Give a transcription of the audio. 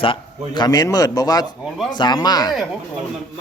เขมรมืดบอกว่าสามมา